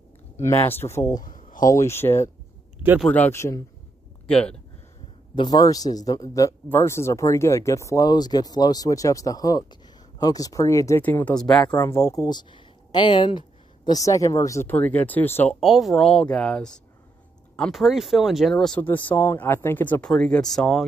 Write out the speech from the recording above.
Masterful. Holy shit. Good production. Good. The verses are pretty good. Good flows, good flow switch ups. The hook is pretty addicting with those background vocals. And the second verse is pretty good too. So overall, guys, I'm pretty feeling generous with this song. I think it's a pretty good song.